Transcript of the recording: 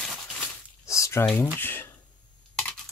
Strange.